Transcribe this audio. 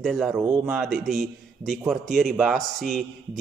Della Roma, dei quartieri bassi.